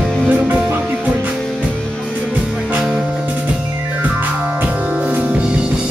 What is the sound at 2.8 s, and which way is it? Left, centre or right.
Music, centre.